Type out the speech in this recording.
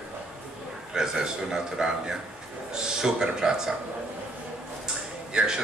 Prezesu naturalnie. Super praca. Jak się